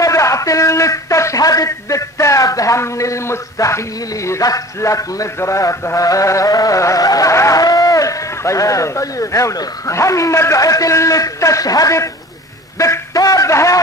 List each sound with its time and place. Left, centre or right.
0.0 s a man's voice: left